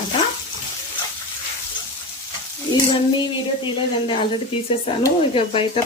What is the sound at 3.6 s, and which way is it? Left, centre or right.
Speech, centre.